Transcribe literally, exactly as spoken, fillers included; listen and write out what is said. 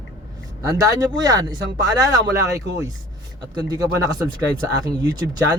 Tandaan nyo po yan, isang paalala mula kay Kuys. At kung di ka pa nakasubscribe sa aking YouTube channel,